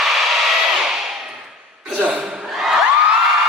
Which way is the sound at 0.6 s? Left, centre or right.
Centre.